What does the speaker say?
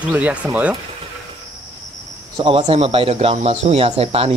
ठुलो रियाक्सन भयो। सो अब चाहिँ म बाहिर ग्राउन्डमा छु। यहाँ चाहिँ पानी।